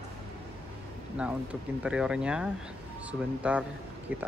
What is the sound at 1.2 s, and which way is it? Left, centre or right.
A man's voice, centre.